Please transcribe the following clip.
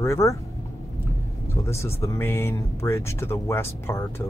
River. So this is the main bridge to the west part